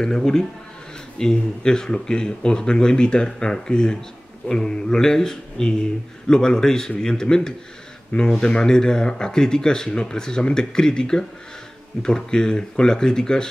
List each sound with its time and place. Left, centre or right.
0.0 s speech: centre